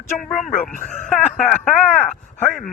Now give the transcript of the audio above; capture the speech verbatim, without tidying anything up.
Chung brum brum. Ha ha ha. Hai.